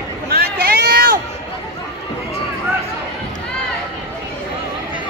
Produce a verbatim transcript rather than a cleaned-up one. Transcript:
Come on, Kale!